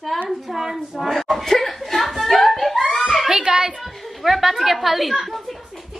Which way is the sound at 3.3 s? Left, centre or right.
Right.